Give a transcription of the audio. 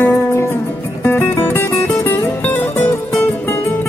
(no speech)